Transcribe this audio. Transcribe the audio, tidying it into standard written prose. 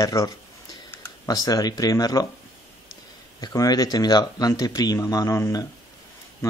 Error. Basterà ripremerlo e come vedete mi dà l'anteprima, ma non